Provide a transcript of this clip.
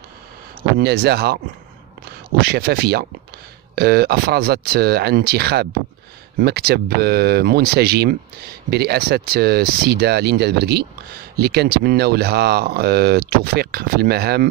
والنزاهة والشفافية أفرزت عن انتخاب مكتب منسجم برئاسة السيدة ليندا البرقي اللي كنتمناو لها التوفيق في المهام.